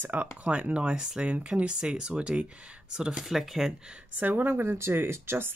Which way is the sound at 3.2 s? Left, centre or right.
Centre.